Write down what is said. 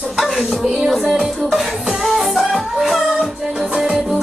Y yo seré tu princesa, toda la noche yo seré tu.